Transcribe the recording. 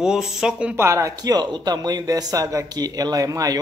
Vou só comparar aqui, ó, o tamanho dessa HQ, ela é maior.